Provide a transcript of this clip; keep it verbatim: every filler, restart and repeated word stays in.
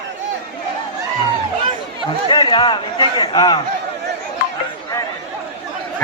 சரி, ஆ, விஜய்க்கு. ஆ.